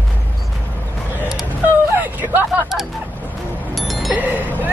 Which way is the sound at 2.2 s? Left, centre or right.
Right.